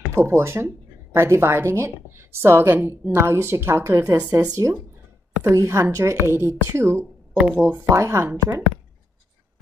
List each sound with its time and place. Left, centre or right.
0.1 s a woman's voice: right
5.5 s a woman's voice: right
7.3 s speech: right
7.9 s speech: right
8.3 s a woman's voice: right